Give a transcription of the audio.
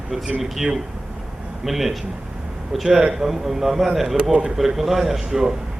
Працівників Хмельниччини. Хоча, як на мене, глибоке переконання, що